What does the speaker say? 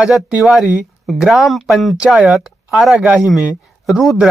राजा तिवारी ग्राम पंचायत आरागाही में रुद्र।